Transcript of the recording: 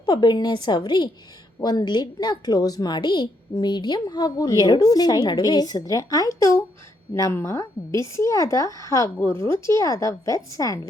ಬೆಣ್ಣೆ ಸವರಿ ಒಂದು ಲಿಡ್ನ ಕ್ಲೋಸ್ ಮಾಡಿ ಮೀಡಿಯಮ್ ಹಾಗೂ ಎರಡೂ ಸೈಡ್ ನಡುವೆ ಬೇಯಿಸಿದ್ರೆ ಆಯಿತು, ನಮ್ಮ ಬಿಸಿಯಾದ ಹಾಗೂ ರುಚಿಯಾದ ವೆಜ್ ಸ್ಯಾಂಡ್ವಿಚ್.